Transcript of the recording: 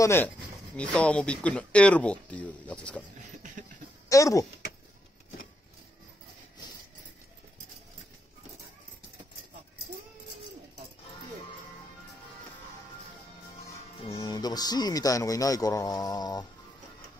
ね、三沢もびっくりのエルボっていうやつですからね。エルボ。うん、でも C みたいのがいないからな。